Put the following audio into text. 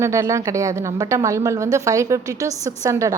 எல்லாம் கிடையாது. நம்மகிட்ட மல்மல் வந்து 550 to 600.